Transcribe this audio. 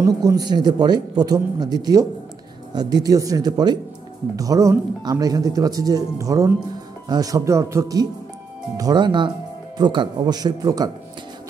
কোন শ্রেণীতে পড়ে? প্রথম না দ্বিতীয়? দ্বিতীয় শ্রেণীতে পড়ে। ধরন, আমরা এখানে দেখতে পাচ্ছি যে ধরন শব্দের অর্থ কি? ধরা না প্রকার? অবশ্যই প্রকার।